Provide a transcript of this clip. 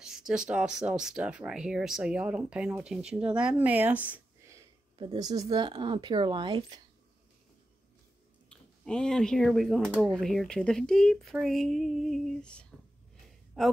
It's just all sell stuff right here, so y'all don't pay no attention to that mess. But this is the PurLife. And here we're going to go over here to the deep freeze.